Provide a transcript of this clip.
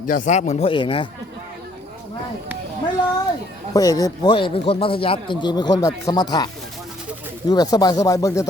อย่าซะเหมือนพ่อเอกนะ ไม่เลย พ่อเอกเป็นคนมัธยัสถ์จริงๆ เป็นคนแบบสมถะ อยู่แบบสบายๆ เบิ่งแต่